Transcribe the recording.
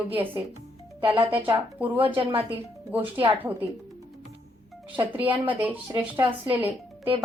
योगी असेल. त्याला त्याच्या पूर्वजन्मातील गोष्टी आठवतील. क्षत्रियांमध्ये श्रेष्ठ असलेले ते.